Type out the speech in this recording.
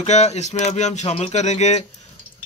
है। इसमें अभी हम शामिल करेंगे।